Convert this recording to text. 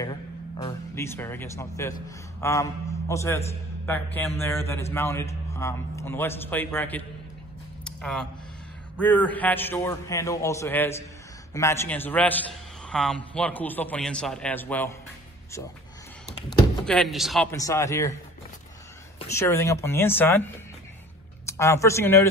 Or the spare, I guess, not fifth. Also has backup cam there that is mounted on the license plate bracket. Rear hatch door handle also has the matching as the rest. A lot of cool stuff on the inside as well. So go ahead and just hop inside here, show everything up on the inside. First thing you notice